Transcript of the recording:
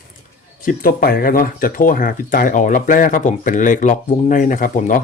คลิปต่อไปกันเนาะจะโทรหาพี่ต่าย อ.ลับแลครับผม เป็นเลขล็อกวงในนะครับผมเนาะ